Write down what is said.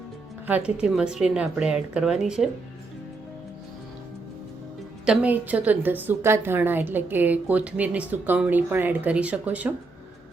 હાથેથી મસળીને આપણે એડ કરવાની છે. તમે ઈચ્છો તો સૂકા ધાણા એટલે કે કોથમીરની સુકવણી પણ એડ કરી શકો છો.